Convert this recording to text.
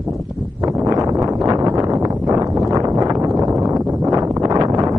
(no speech)